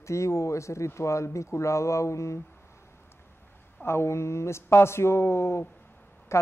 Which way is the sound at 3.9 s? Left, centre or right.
Left.